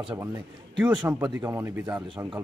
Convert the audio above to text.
भन्ने त्यो सम्पत्ति कमाउने विचारले सङ्कल्प।